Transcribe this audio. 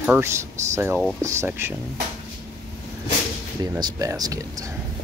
Purse sale section. Be in this basket.